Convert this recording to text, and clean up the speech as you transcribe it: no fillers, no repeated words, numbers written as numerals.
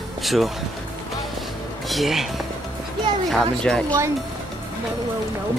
So, yeah. Yeah, What's happening, Jack? One.